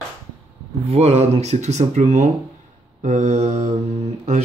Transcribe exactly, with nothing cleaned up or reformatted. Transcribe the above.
Voilà, donc c'est tout simplement euh, un